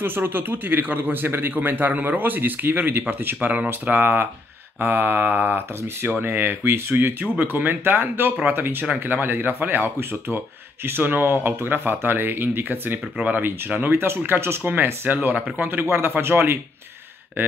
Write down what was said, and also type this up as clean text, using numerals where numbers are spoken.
Un saluto a tutti, vi ricordo come sempre di commentare numerosi, di iscrivervi, di partecipare alla nostra trasmissione qui su YouTube commentando. Provate a vincere anche la maglia di Rafa Leao, qui sotto ci sono autografata le indicazioni per provare a vincerla. Novità sul calcio scommesse, allora per quanto riguarda Fagioli,